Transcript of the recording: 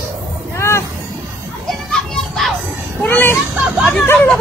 Ya. ¡Córrele! ¡Aviéntale la